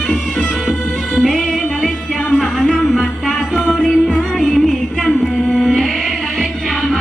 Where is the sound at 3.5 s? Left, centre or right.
Centre.